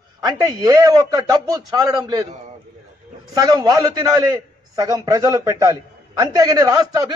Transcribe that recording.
అంటే ఏ ఒక్క డబ్బు చాలడం లేదు. సగం వాళ్ళు తినాలి, సగం ప్రజలకు పెట్టాలి. అంతేగాని రాష్ట్ర.